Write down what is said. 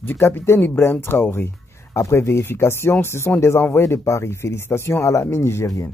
Du capitaine Ibrahim Traoré. Après vérification, ce sont des envoyés de Paris. Félicitations à l'armée nigérienne.